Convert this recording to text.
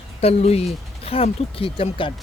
ตะลุยข้ามทุกขีดจำกัด